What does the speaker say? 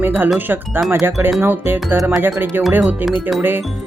घालू शकता. माझ्याकडे नव्हते, तर माझ्याकडे जेवढे होते मी तेवढे.